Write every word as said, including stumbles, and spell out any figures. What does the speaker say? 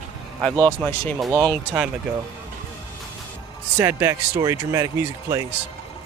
I've lost my shame a long time ago. Sad backstory, dramatic music plays.